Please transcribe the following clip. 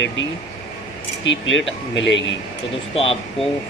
की प्लेट मिलेगी। तो दोस्तों आपको